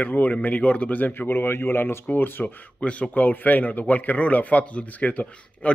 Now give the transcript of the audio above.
Errore, mi ricordo per esempio quello con la Juve l'anno scorso, questo qua col Feyenoord, qualche errore l'ha fatto sul dischetto.